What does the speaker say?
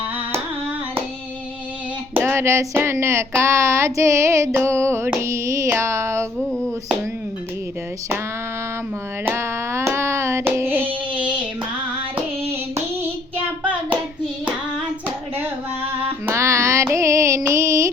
રે. દર્શન કાજે દોડી આવું સુંદર શામળા રે. મારે નિત્ય પગથિયા ચડવા. મારે.